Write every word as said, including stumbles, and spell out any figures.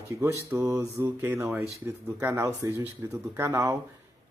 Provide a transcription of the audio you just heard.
Gostoso. Quem não é inscrito do canal, seja um inscrito do canal.